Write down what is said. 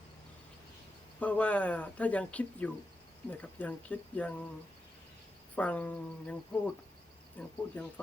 เพราะว่าถ้ายังคิดอยู่นะครับยังคิดยัง ฟังยังพูด ยังพูดยัง